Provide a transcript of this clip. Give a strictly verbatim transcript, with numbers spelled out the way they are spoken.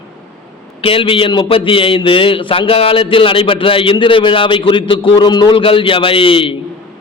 கேள்வி எண் முப்பத்தி ஐந்து. சங்க காலத்தில் நடைபெற்ற இந்திர விழாவை குறித்து கூறும் நூல்கள் எவை?